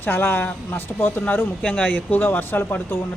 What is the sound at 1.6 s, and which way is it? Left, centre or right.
Speech, left.